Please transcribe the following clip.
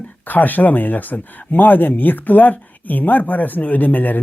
karşılamayacaksın. Madem yıktılar, imar parasını ödemeleri.